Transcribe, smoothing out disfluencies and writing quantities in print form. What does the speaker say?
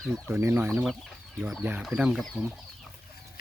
ตัวนี้หน่อยนะครับหยอดยาไปน้ำครับผม